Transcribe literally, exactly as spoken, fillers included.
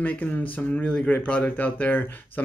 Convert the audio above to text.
Making some really great product out there. Some